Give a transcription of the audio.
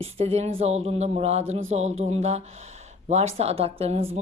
İstediğiniz olduğunda, muradınız olduğunda, varsa adaklarınız.